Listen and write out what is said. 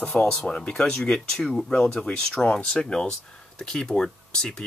The false one. And because you get two relatively strong signals, the keyboard CPU